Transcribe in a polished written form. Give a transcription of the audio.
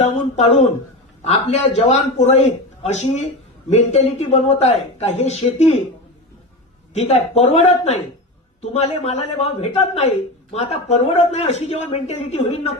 लावून पाडून आपल्या जवान पुराईत अशी मेंटॅलिटी बनवत आहे का हे शेती ठीक आहे परवडत नाही, तुम्हाला मालाले भाव भेटत नाही. मग आता परवडत नाही अशी जेव्हा मेंटॅलिटी होईल ना.